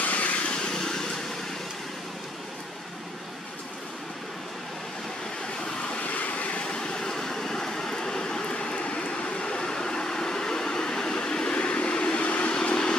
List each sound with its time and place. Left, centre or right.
0.0 s vehicle: left
0.6 s vehicle: left
6.0 s vehicle: left
6.8 s vehicle: left
8.5 s vehicle: left
11.5 s vehicle: left
12.2 s vehicle: left
12.6 s vehicle: left